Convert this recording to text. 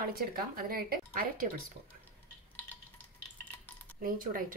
താളിച്ചെടുക്കാം. അതിനായിട്ട് 1/2 table spoon നെയ്യ് ചൂടായിട്ട്.